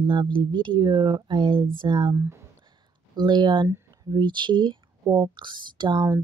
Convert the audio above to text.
Lovely video as Leon Richie walks down.